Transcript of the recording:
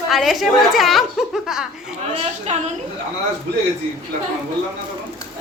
আর এসে বলছে আম। আনারস ভুলে গেছি প্ল্যাটফর্ম, বললাম না তখন।